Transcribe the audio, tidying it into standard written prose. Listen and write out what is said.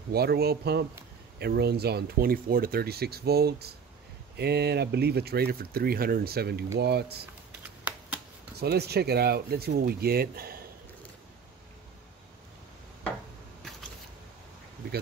Waterwell pump. It runs on 24 to 36 volts, and I believe it's rated for 370 watts. So let's check it out. Let's see what we get. We got